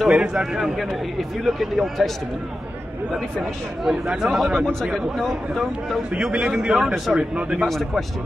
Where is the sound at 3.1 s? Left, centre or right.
Centre.